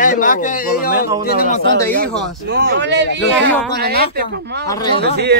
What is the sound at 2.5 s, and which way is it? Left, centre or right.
Speech, right.